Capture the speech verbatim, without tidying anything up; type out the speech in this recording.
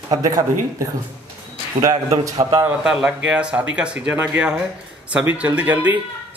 अब देखा तो ही देखो पूरा एकदम छाता वाता लग गया, शादी का सीजन आ गया है। सभी जल्दी जल्दी।